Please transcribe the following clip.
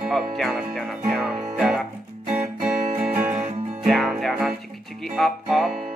Up, down, up, down, up, down, da da. Down, down, up, tiki, tiki, up, up.